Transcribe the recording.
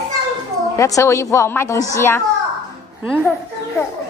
不要扯我衣服哦，我卖东西啊。嗯。